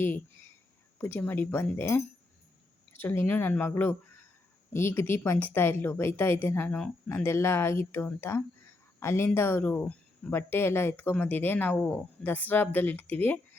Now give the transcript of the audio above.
ಪೂಜೆ ಮಾಡಿ ಬಂದೆ. ಅಷ್ಟರಲ್ಲಿ ಇನ್ನೂ ನನ್ನ ಮಗಳು ಈಗ ದೀಪ ಹಂಚ್ತಾ ಇದ್ಲು, ಬೈತಾ ಇದ್ದೆ ನಾನು, ನಂದೆಲ್ಲ ಆಗಿತ್ತು ಅಂತ. ಅಲ್ಲಿಂದ ಅವರು ಬಟ್ಟೆ ಎಲ್ಲ ಎತ್ಕೊಂಬಂದಿದೆ. ನಾವು ದಸರಾ ಹಬ್ದಲ್ಲಿ ಇಡ್ತೀವಿ.